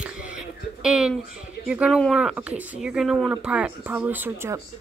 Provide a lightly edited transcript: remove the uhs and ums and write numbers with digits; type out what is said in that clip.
And you're gonna wanna, okay, so you're gonna wanna probably search up.